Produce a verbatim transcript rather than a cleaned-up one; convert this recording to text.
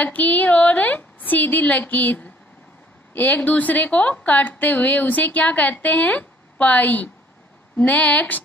लकीर और सीधी लकीर एक दूसरे को काटते हुए उसे क्या कहते हैं? पाई। नेक्स्ट।